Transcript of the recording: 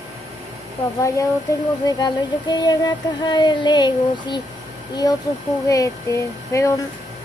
Papá, ya no tengo regalo. Yo quería una caja de Legos y otros juguetes, pero.